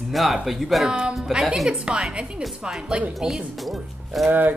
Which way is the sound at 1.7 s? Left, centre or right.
Centre.